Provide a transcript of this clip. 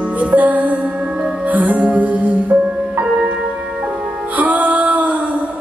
Without Hollywood.